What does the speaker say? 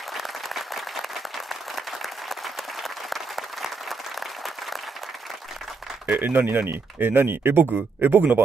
え、なになに？え、なに？え、僕の番。